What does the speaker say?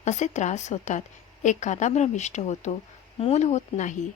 असे त्रास होतात. एखादा भ्रमिष्ट होतो, मूल होत नाही.